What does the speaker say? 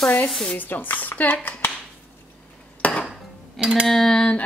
Spray so these don't stick. And then